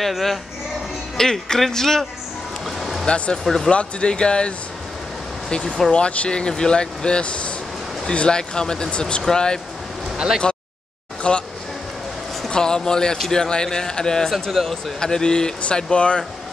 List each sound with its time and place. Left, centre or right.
0.0 s speech: centre
2.6 s a sound: centre
3.4 s speech: centre
3.7 s speech: left
10.1 s speech: centre
11.3 s speech: left
12.4 s speech: centre
14.5 s speech: centre
15.0 s speech: centre